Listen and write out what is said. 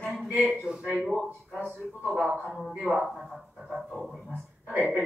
インで状態を実感することが可能ではなかったかと思います。ただやっぱり。